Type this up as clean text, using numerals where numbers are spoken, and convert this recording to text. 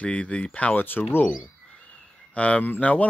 The power to rule. Now, one